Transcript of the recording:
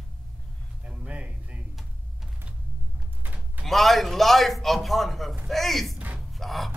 And may thee. My life upon her faith! Ah.